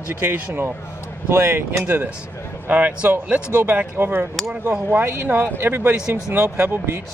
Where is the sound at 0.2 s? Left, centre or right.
Right.